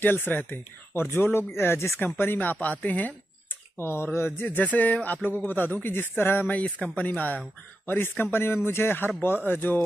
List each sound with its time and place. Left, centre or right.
0.0 s speech: left
3.7 s speech: left
4.5 s speech: left
6.6 s speech: centre
7.1 s speech: left